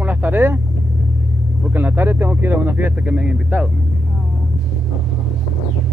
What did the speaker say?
Con las tareas, porque en la tarde tengo que ir a una fiesta que me han invitado.